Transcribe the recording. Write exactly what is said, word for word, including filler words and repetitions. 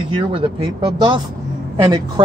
Here where the paint rubbed off, and it cracked.